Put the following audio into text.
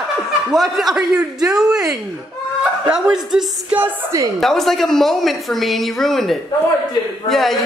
What are you doing? That was disgusting. That was like a moment for me and you ruined it. No, I didn't, bro. Yeah, you